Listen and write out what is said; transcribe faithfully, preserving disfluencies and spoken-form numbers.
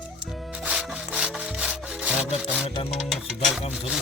આપણે ટમેટાનું સુધારકામ શરૂ.